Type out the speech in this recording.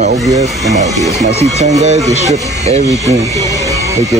My OBS, my C10, guys, they stripped everything. Look at